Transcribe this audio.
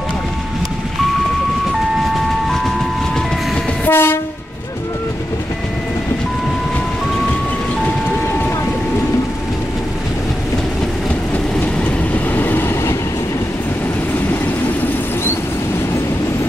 (no speech)